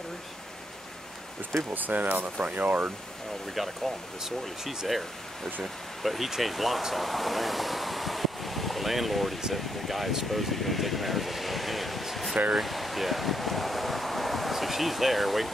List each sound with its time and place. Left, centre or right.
1.7 s speech: right
4.2 s speech: centre
6.0 s speech: centre